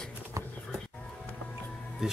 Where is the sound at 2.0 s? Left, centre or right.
Centre.